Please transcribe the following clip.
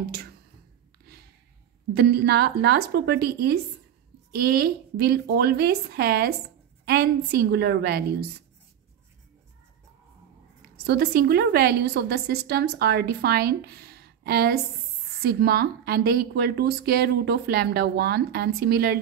The last property is A will always has n singular values. So the singular values of the systems are defined as sigma and they equal to square root of lambda 1, and similarly